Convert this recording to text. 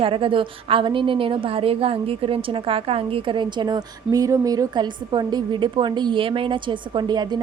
జరగదు. అవనిని నేను భార్యగా అంగీకరించను కాక అంగీకరించను. మీరు మీరు కలిసిపోండి, విడిపోండి, ఏమైనా చేసుకోండి, అది.